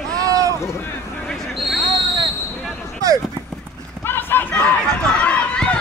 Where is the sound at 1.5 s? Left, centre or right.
Centre.